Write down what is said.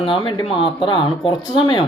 വേണ്ടി മാത്രമാണ് കുറച്ച് സമയം.